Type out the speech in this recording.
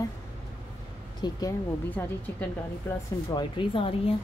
ठीक है, वो भी सारी चिकनकारी प्लस एम्ब्रॉयडरीज आ रही हैं।